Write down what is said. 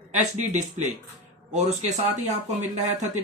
HD display और उसके साथ ही आपको मिल रहा है 32।